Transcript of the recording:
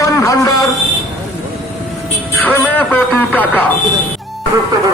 ভান্ডার 16 কোটি টাকা।